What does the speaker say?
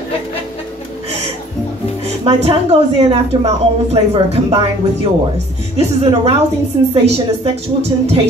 My tongue goes in after my own flavor combined with yours. This is an arousing sensation, a sexual temptation.